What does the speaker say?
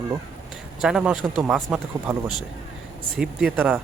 চায়নার মানুষ কিন্তু মাছ মারতে খুব ভালোবাসে। ছিপ দিয়ে তারা।